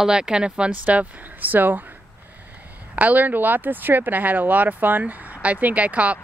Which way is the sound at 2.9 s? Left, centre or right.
Right.